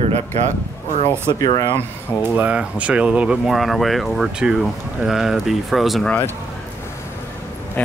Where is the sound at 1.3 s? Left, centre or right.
Left.